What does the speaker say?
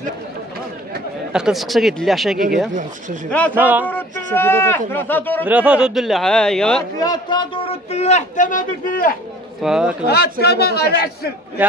Aqa nseqsa gi ddellaḥ ca kiki. 3 duru ddellaḥ, 3 duru. 3 duru ddellaḥ, aywa. 3 duru ddellaḥ, الثمن بالفلاح. تبارك الله. الثمن على العسل.